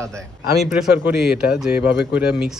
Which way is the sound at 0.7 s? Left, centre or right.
Centre.